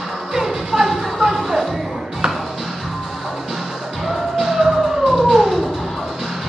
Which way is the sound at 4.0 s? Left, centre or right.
Centre.